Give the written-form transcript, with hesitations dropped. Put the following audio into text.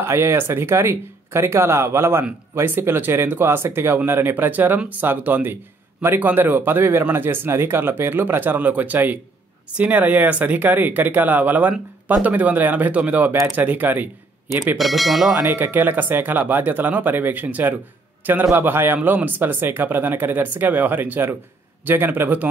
IAS అధికారి కరికాల వలవన్ వైసీపీలో చేరేందుకు ఆసక్తిగా ఉన్నారనే ప్రచారం సాగుతోంది. మరికొందరు పదవీ విరమణ చేసిన అధికారుల పేర్లు ప్రచారంలోకి వచ్చాయి. సీనియర్ ఐఏఎస్ అధికారి కరికాల వలవన్ 1989వ బ్యాచ్ అధికారి. ఏపీ ప్రభుత్వంలో అనేక కీలక శాఖల బాధ్యతలను పర్యవేక్షించారు. చంద్రబాబు హయాంలో మున్సిపల్ శాఖ ప్రధాన కార్యదర్శిగా వ్యవహరించారు. జగన్ ప్రభుత్వం.